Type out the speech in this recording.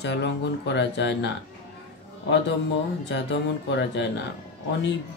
যা লঙ্ঘন করা যায় না। অদম্য, যা দমন করা যায় না।